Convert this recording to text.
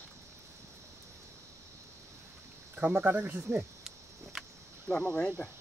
खम्बा काटेको खिच्ने। ल म गएँ त।